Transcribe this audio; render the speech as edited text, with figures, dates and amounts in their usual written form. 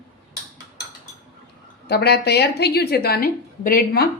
તો આપણે આ તૈયાર થઈ ગયું છે, તો આને બ્રેડમાં.